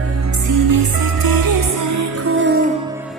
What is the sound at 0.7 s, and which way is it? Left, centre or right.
Music, right.